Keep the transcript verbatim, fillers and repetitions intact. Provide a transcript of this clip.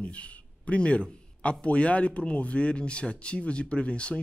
Primeiro, apoiar e promover iniciativas de prevenção.